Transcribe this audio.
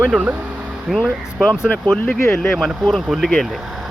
Point ഉണ്ട്. നിങ്ങൾ സ്പേംസിനെ കൊല്ലുകയല്ലേ, മനഃപൂർവ്വം കൊല്ലുകയല്ലേ?